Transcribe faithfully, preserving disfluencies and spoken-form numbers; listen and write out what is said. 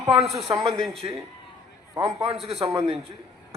Pond's సంబంధించి form పాండ్స్కి సంబంధించి.